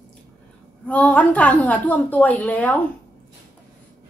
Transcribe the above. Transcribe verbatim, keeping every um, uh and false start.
ร้อนค่ะเหงื่อท่วมตัวอีกแล้ว